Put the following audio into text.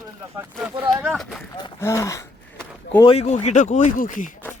കോഴി കൂക്കിട്ടോ, കോഴി കൂക്കി.